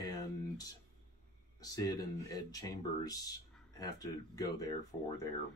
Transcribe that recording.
And Sid and Ed Chambers have to go there for their